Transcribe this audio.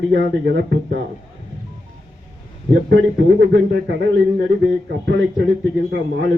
முடியாத இழப்புத்தான். எப்படி பொங்குகின்ற கடலின் நடுவே கப்பலை செலுத்துகின்ற மாலு.